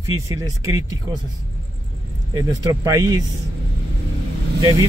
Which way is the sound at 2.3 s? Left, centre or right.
Centre.